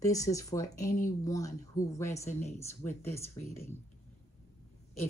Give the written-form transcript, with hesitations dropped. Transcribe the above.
This is for anyone who resonates with this reading. If